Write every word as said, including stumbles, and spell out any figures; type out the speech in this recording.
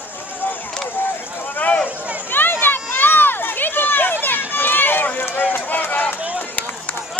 Go, Zach, go! You can do this, dude!